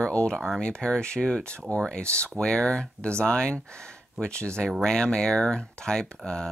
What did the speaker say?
Old army parachute or a square design, which is a ram air type.